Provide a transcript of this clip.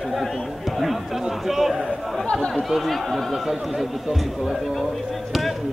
Odbytowi, wracaliśmy z odbytowni kolego.